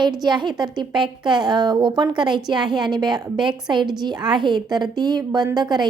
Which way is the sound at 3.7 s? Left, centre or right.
Right.